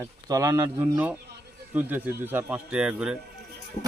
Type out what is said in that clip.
চালানোর জন্য তুলতেছি 2-4-5 টাকা করে।